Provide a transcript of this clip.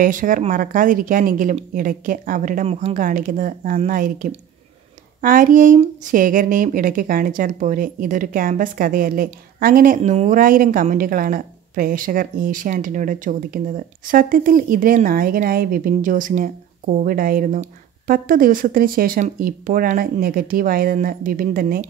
പ്രേക്ഷകർ മറക്കാതിരിക്കാനെങ്കിലും ഇടയ്ക്ക് അവരുടെ മുഖം കാണിക്കുന്നത് നന്നായിരിക്കും. ആര്യയെയും ശേഖരനെയും ഇടയ്ക്ക് കാണിച്ചാൽ പോരെ, ഇതൊരു ക്യാമ്പസ് കഥയല്ലേ. അങ്ങനെ 100,000 കമൻറ്റുകളാണ് പ്രേക്ഷകർ ഏഷ്യാനെറ്റിനോട് ചോദിക്കുന്നത്. സത്യത്തിൽ ഇതിലെ നായകനായ വിപിൻ ജോസിന് കോവിഡായിരുന്നു. 10 ദിവസത്തിന് ശേഷം ഇപ്പോഴാണ് നെഗറ്റീവായതെന്ന് വിപിൻ തന്നെ.